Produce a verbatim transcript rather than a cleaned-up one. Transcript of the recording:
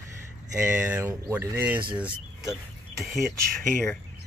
And what it is is the, the hitch here.